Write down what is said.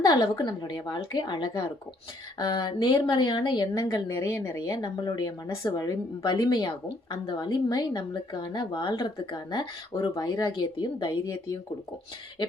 அளவுக்கு நம்மளுடைய வாழ்க்கை அழகாக இருக்கும். நேர்மறையான எண்ணங்கள் நிறைய நிறைய நம்மளுடைய மனசு வலிமையாகும். அந்த வலிமை நம்மளுக்கான வாழ்கிறதுக்கான ஒரு வைராகியத்தையும் தைரியத்தையும் கொடுக்கும்.